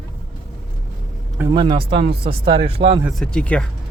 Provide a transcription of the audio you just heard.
І в мене остануться старі шланги, це тільки.